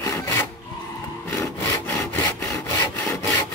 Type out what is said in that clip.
(no speech)